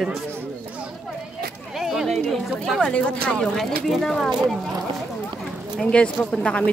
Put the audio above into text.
Ayun guys, papunta kami.